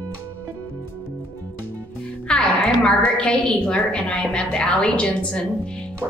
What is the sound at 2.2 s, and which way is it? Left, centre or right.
A woman's voice, centre.